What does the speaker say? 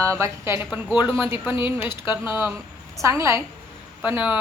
बाकी काही नाही, पण गोल्डमध्ये पण इन्व्हेस्ट करणं चांगलं आहे, पण.